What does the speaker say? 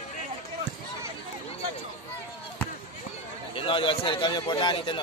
Tenorio hace el cambio por Nani, Tenorio.